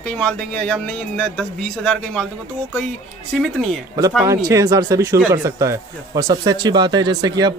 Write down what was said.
कहीं माल देंगे या नहीं 10-20 हजार का ही माल देंगे, तो वो कहीं सीमित नहीं है, मतलब 5-6 हज़ार से भी शुरू कर सकता है। और सबसे अच्छी बात है जैसे कि आप